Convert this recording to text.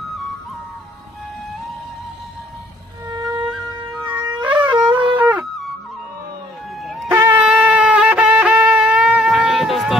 Finally दोस्तों।